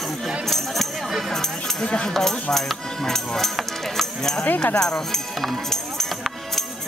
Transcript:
Reikia sudaužt. Vaistus naudot. Matai, ką daro?